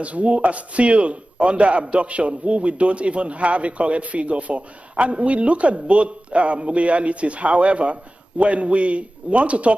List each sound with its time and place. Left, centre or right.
0.0 s a man's voice: right